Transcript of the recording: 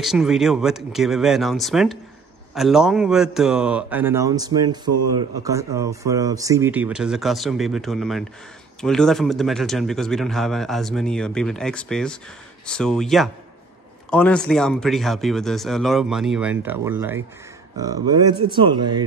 Video with giveaway announcement, along with an announcement for a CBT, which is a custom Beyblade tournament. We'll do that from the Metal Gen because we don't have as many Beyblade X Beys. So yeah, honestly, I'm pretty happy with this. A lot of money went, I won't lie, but it's all right.